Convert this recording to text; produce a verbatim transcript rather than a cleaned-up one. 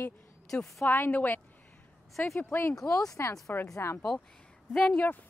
To find a way. So if you play in closed stance, for example, then your